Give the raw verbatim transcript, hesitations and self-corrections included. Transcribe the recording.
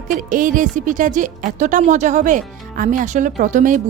এই রেসিপিটা যে এতটা মজা হবে আমি আসলে প্রথমেই।